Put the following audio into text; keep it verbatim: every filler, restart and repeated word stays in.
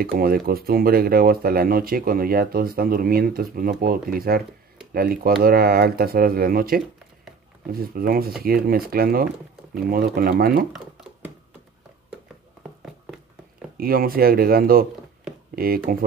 Como de costumbre grabo hasta la noche cuando ya todos están durmiendo, entonces pues no puedo utilizar la licuadora a altas horas de la noche. Entonces pues vamos a seguir mezclando, ni modo, con la mano. Y vamos a ir agregando eh, conforme.